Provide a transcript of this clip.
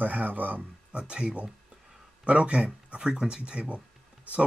I have a table, but okay, a frequency table. So